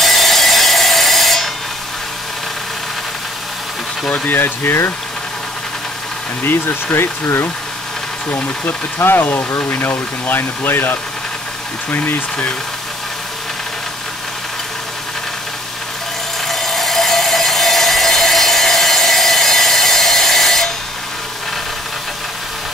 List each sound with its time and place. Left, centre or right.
0.0 s wood: centre
4.3 s speech: left
6.4 s speech: left
8.6 s speech: left
16.4 s tools: centre